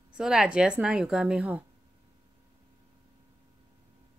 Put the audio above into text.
So that just now you coming home.